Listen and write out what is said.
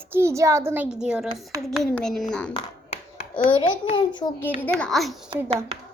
Eski icadına gidiyoruz. Hadi gelin benimle. Öğretmenim çok geride mi? Ay şurada.